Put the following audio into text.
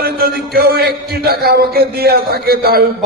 যদি কেউ একটি টাকা আমাকে দিয়ে থাকে, তা আমি।